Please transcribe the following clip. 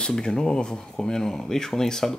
Subir de novo, comendo leite condensado.